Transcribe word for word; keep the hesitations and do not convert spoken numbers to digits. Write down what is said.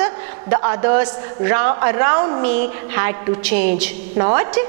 The others around me had to change, not.